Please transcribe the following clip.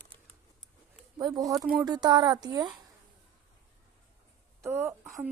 भाई बहुत मोटी तार आती है, तो हम।